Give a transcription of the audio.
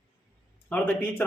അവിടുത്തെ ടീച്ചർ.